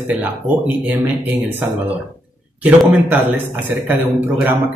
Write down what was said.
De la OIM en El Salvador. Quiero comentarles acerca de un programa que